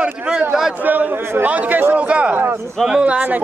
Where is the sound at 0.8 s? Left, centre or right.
Right.